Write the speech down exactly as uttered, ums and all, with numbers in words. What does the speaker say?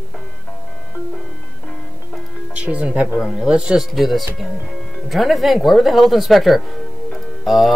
Cheese and pepperoni. Let's just do this again. I'm trying to think, where were the health inspector? Uh...